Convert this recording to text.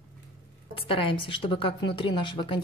Стараемся, чтобы как внутри нашего